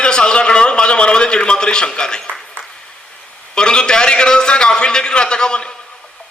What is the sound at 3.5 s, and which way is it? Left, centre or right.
A man's voice, centre.